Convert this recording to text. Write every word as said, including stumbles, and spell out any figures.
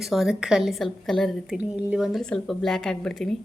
So ಅದಕ್ಕೆ ಅಲ್ಲಿ ಸ್ವಲ್ಪ ಕಲರ್ ಇರ್ತೀನಿ, ಇಲ್ಲಿ ಬಂದರೆ ಸ್ವಲ್ಪ ಬ್ಲ್ಯಾಕ್ ಆಗಿಬಿಡ್ತೀನಿ.